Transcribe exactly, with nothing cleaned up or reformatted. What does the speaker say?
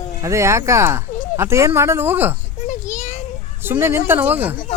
ಅದೇ ಯಾಕ ಆತ ಏನು ಮಾಡಲ್ಲ, ಹೋಗು. ಸುಮ್ಮನೆ ನಿಂತಾನ, ಹೋಗು.